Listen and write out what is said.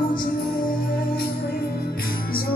मुझे।